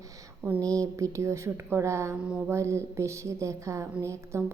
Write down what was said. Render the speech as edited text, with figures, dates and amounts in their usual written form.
উনি video shoot করা, mobile বেশি দেখা উনি একদম।